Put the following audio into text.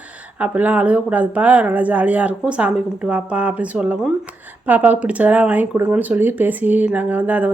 அப்படிலாம் அழுகக்கூடாதுப்பா, நல்லா ஜாலியாக இருக்கும், சாமி கும்பிட்டு வாப்பா அப்படின்னு சொல்லவும் பாப்பாவுக்கு பிடிச்சதெல்லாம் வாங்கி கொடுங்கன்னு சொல்லி பேசி நாங்கள் வந்து அதை.